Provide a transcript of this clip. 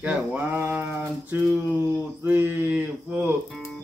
ကဲ one, two, three, four.